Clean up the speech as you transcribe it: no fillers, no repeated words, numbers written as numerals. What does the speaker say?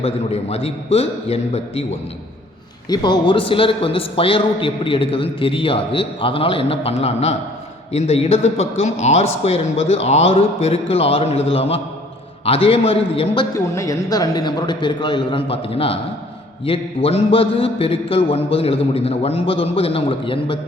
80னுடைய மதிப்பு 81. இப்போ ஒரு சிலருக்கு வந்து ஸ்கொயர் ரூட் எப்படி எடுக்கிறதுன்னு தெரியாது. அதனால் என்ன பண்ணலான்னா, இந்த இடது பக்கம் ஆர் ஸ்கொயர் என்பது 6 பெருக்கல் 6ன்னு எழுதலாமா? அதே மாதிரி இந்த 81 எந்த ரெண்டு நம்பரோட பெருக்கலால் எழுதலாம்னு பார்த்தீங்கன்னா, 9 பெருக்கல் 9ன்னு எழுத முடியும். 9 9 என்ன உங்களுக்கு?